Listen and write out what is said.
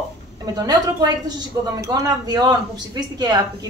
Με τον νέο τρόπο έκδοσης οικοδομικών αδειών που ψηφίστηκε από το